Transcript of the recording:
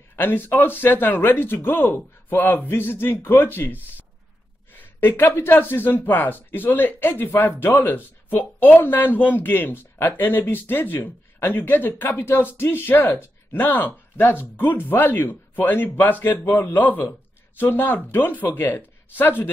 And it's all set and ready to go for our visiting coaches. A Capital Season Pass is only $85 for all 9 home games at NAB Stadium, and you get a Capitals t-shirt. Now, that's good value for any basketball lover. So now don't forget, Saturday,